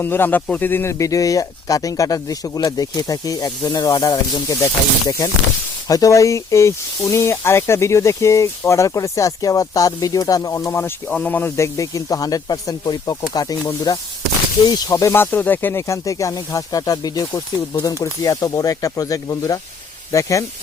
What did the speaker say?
বন্ধুরা, আমরা প্রতিদিনের ভিডিও কাটিং কাটার দৃশ্যগুলো দেখিয়ে থাকি, একজনের অর্ডার আরেকজনকে দেখাই। দেখেন হয়তো ভাই এই উনি আরেকটা ভিডিও দেখে অর্ডার করেছে, আজকে আবার তার ভিডিওটা আমি অন্য মানুষ দেখবে, কিন্তু 100% পরিপক্ক কাটিং। বন্ধুরা, এই সবে মাত্র দেখেন এখান থেকে আমি ঘাস কাটার ভিডিও করছি, উদ্বোধন করেছি, এত বড় একটা প্রজেক্ট। বন্ধুরা দেখেন।